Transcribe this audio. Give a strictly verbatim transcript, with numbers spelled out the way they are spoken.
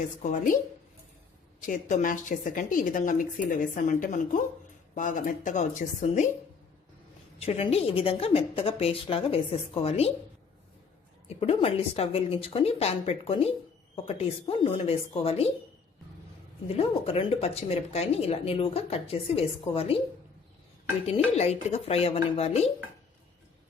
వేసుకోవాలి. చేత్తో మ్యాష్ చేసే కంటే ఈ విధంగా మిక్సీలో వేసామంటే మనకు బాగా మెత్తగా వచ్చేస్తుంది. చూడండి, ఈ విధంగా మెత్తగా పేస్ట్ లాగా వేసేసుకోవాలి. ఇప్పుడు మళ్ళీ స్టవ్ వెలిగించుకొని ప్యాన్ పెట్టుకొని ఒక టీ స్పూన్ నూనె వేసుకోవాలి. ఇందులో ఒక రెండు పచ్చిమిరపకాయని ఇలా నిలువుగా కట్ చేసి వేసుకోవాలి. వీటిని లైట్గా ఫ్రై అవ్వనివ్వాలి.